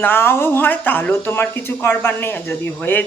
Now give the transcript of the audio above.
নাও হয় তাহলেও তোমার কিছু করবার নেই, যদি হয়ে।